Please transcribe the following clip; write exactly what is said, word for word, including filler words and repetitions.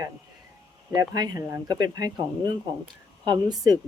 กัน และไพ่หันหลังก็เป็นไพ่ของเรื่องของความรู้สึก